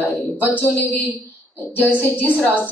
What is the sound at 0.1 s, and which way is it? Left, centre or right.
A woman's voice, left.